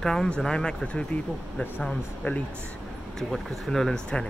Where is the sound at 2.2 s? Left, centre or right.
Left.